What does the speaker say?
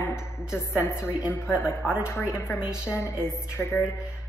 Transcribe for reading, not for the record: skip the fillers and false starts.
Just sensory input, like auditory information, is triggered.